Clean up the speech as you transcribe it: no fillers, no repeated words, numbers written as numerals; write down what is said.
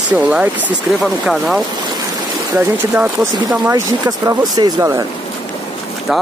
Seu like, se inscreva no canal pra gente conseguir dar mais dicas pra vocês, galera. Tá?